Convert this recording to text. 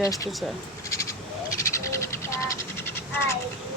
আসতে চায়।